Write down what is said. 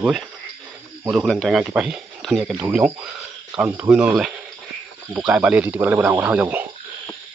গৈ মধুসোলেং টেঙা কেইপাহি ধুনীয়াকৈ ধুই লওঁ, কাৰণ ধুই নল'লে বোকাই বালিয়ে তিতি পেলালে ডাঙৰ কথা হৈ যাব।